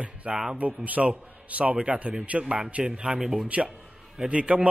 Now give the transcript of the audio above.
Giá vô cùng sâu so với cả thời điểm trước bán trên 24 triệu. Đấy thì các mẫu.